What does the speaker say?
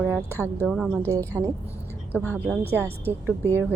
আর থাকবেও না আমাদের এখানে। তো ভাবলাম যে আজকে একটু বের হয়ে।